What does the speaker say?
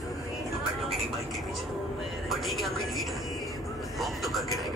तो बैठोगे नहीं बाइक के पीछे? पर ठीक है, आपकी ढीठ है, वॉक तो करके रहेंगे।